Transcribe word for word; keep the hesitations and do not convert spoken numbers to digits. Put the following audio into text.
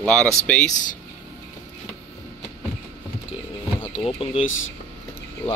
A lot of space. Okay, I don't know how to open this.